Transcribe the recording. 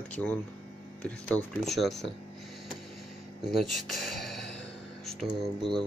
Он перестал включаться. Значит, что было?